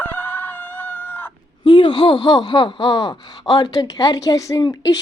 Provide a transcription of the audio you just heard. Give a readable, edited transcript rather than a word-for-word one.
Ha ha ha ha. Artık herkesin iş.